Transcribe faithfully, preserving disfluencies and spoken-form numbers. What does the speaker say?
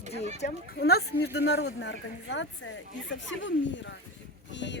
Детям. У нас международная организация и со всего мира. И